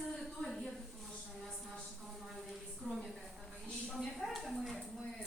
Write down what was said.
Туалеты тоже у нас наши коммунальные есть, кроме этого. И Пам'ятаєте, ми